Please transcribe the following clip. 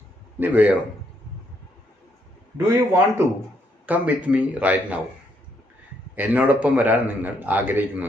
ഇനി വേറെ, "Do you want to come with me right now?" എന്നോടൊപ്പം വരാൻ നിങ്ങൾ ആഗ്രഹിക്കുന്നു.